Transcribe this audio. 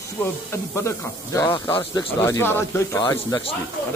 So in die binnekant. Ja, daar is niks daar nie, man. Daar is niks nie.